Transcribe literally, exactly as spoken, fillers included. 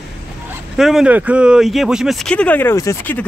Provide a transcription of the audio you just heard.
여러분들, 그 이게 보시면 스키드 각이라고 있어요. 스키드.